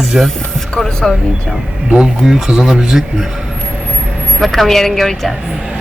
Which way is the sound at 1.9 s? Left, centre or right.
Right.